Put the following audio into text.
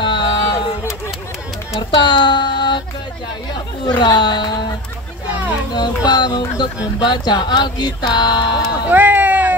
Jakarta ke Jayapura. Kami lupa untuk membaca Alkitab. Weh.